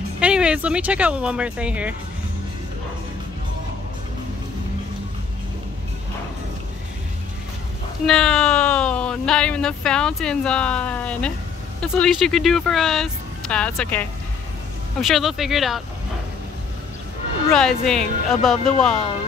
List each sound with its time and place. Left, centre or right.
0.2 s speech: centre
8.1 s speech: centre
17.5 s speech: centre